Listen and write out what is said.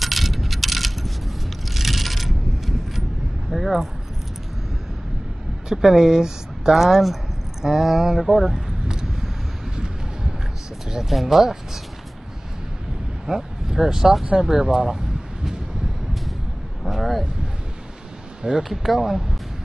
There you go. 2 pennies, dime, and a quarter. See if there's anything left. Oh, a pair of socks and a beer bottle. Alright. We'll keep going.